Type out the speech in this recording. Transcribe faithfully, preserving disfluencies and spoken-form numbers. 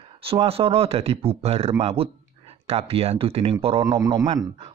Swasana dadi bubar mawut, kabiyantu dening para nom-noman.